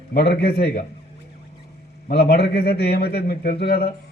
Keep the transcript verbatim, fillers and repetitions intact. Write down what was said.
Murder కేసే ఇక. మళ్ళీ మర్డర్ కేసు అయితే ఏమవుతుంది మీకు తెలుసు కదా.